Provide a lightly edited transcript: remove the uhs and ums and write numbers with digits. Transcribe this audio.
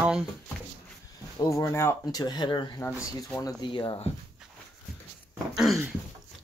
Over and out into a header, and I just use one of the